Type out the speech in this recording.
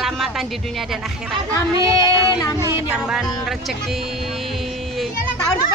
Keselamatan di dunia dan akhirat. Amin, amin. Tambahan rezeki. Tahun depan.